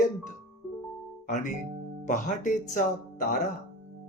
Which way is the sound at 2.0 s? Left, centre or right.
Left.